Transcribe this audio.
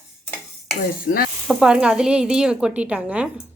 போயிடுச்சுன்னா இப்போ பாருங்கள், அதுலேயே இதையும் கொட்டிட்டாங்க.